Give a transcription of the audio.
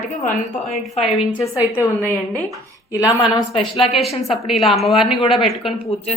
1.5 inches అయితే ఉన్నాయండి. ఇలా మనం స్పెషల్ అకేషన్స్ అప్పుడు ఇలా అమ్మవారిని కూడా పెట్టుకొని పూజ.